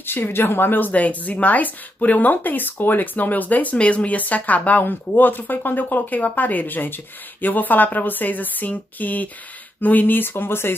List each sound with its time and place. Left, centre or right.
0.0 s speech: left